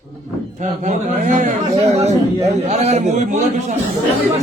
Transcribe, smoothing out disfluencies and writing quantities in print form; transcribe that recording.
আরে আরে মুভি।